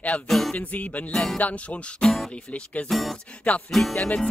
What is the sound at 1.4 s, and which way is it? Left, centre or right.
Music, left.